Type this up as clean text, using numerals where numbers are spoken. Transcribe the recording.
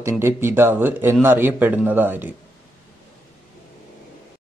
പിതാവ് എന്നറിയപ്പെടുന്നതാര്?